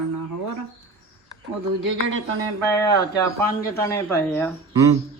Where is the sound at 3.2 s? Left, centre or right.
Centre.